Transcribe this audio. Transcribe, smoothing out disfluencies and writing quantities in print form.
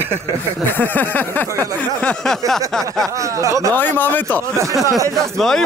No i mamy to. No i